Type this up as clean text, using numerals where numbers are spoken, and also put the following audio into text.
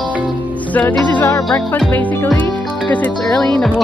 So this is our breakfast basically, because it's early in the morning.